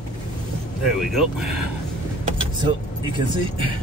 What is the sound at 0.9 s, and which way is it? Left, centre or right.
Speech, centre.